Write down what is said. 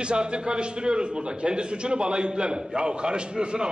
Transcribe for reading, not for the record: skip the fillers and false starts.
Bir saattir karıştırıyoruz burada. Kendi suçunu bana yükleme. Ya karıştırıyorsun ama.